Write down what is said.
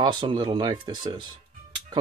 Awesome little knife this is.